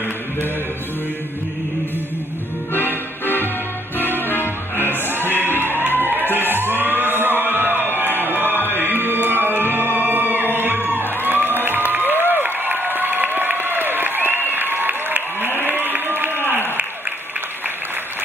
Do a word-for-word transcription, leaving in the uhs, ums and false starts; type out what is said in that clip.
And dance with me. Ask him to see this world out and why you are alone. Larry Litter.